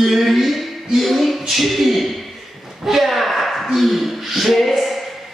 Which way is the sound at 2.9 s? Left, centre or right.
Centre.